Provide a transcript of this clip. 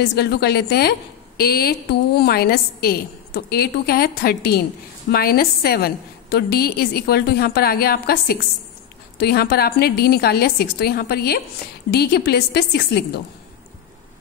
Equal to कर लेते हैं a2 minus a, तो a2 क्या है 13 माइनस 7, तो d is equal to यहाँ पर आ गया आपका 6, तो यहाँ पर आपने d निकाल लिया 6, तो यहाँ पर ये d के प्लेस पे 6 लिख दो।